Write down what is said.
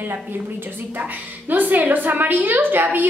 La piel brillosita. No sé, los amarillos ya vi.